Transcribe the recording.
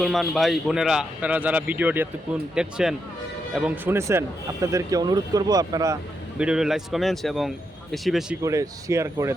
মুসলমান ভাই বোনেরা, আপনারা যারা ভিডিওটি এতক্ষণ দেখছেন এবং শুনেছেন, আপনাদেরকে অনুরোধ করব আপনারা ভিডিওটি লাইক, কমেন্টস এবং বেশি বেশি করে শেয়ার করে।